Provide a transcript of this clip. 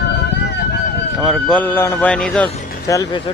અમારે ગોલણભાઈ ની જો સેલ્ફી.